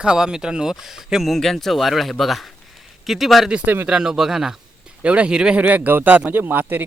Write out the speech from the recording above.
खावा मित्रांनो. हे मुंग्यांचं वारुळ आहे बघा, किती भारी दिसतंय मित्रांनो, बघा ना. एवढ्या हिरव्या हिरव्या गवतात म्हणजे मातेरी.